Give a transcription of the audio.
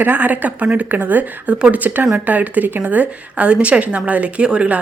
അര കപ്പാണ് എടുക്കുന്നത്. അത് പൊടിച്ചിട്ടാണ് കേട്ടോ എടുത്തിരിക്കുന്നത്. അതിന് ശേഷം നമ്മൾ അതിലേക്ക് ഒരു ഗ്ലാസ്